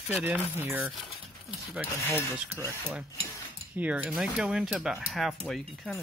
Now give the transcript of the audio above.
Fit in here. Let's see if I can hold this correctly. Here, and they go into about halfway. You can kind of